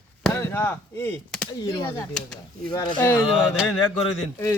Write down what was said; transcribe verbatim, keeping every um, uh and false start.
হ্যাঁ ই দুই হাজার। এবারে। এই যে ভাই। দিন, এক করে দিন। এই।